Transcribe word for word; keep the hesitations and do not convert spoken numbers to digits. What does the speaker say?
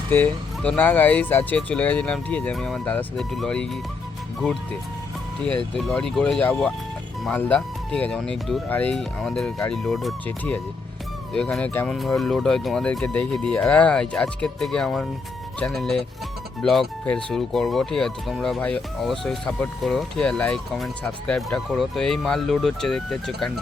তো না গাইস, আজকে চলে গেছিলাম, ঠিক আছে, আমি আমার দাদার সাথে একটু লরি ঘুরতে, ঠিক আছে। তো লরি করে যাবো মালদা, ঠিক আছে, অনেক দূর। আর এই আমাদের গাড়ি লোড হচ্ছে, ঠিক আছে। তো এখানে কেমনভাবে লোড হয় তোমাদেরকে দেখিয়ে দিই। আর হ্যাঁ, আজকের থেকে আমার চ্যানেলে ব্লগ ফের শুরু করব, ঠিক আছে। তো তোমরা ভাই অবশ্যই সাপোর্ট করো, ঠিক আছে, লাইক কমেন্ট সাবস্ক্রাইবটা করো। তো এই মাল লোড হচ্ছে, দেখতে পাচ্ছ।